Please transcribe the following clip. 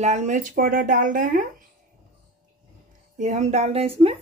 लाल मिर्च पाउडर डाल रहे हैं, ये हम डाल रहे हैं इसमें।